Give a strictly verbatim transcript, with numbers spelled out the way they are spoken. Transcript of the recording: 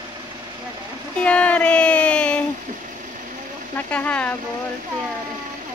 Fiore! Nakahabol, Fiore.